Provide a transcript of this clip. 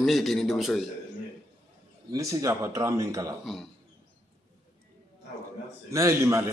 Min k'i ni denmuso ye. Ne se jafa tara min kalan. Ne ye limaniya.